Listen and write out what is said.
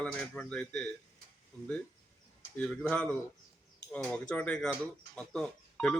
అనేటువంటిది అయితే ఉంది. ఈ విగ్రహాలు ఒకచోటే కాదు, మొత్తం తెలుగు.